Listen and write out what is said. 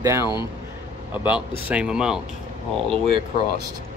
Down about the same amount all the way across.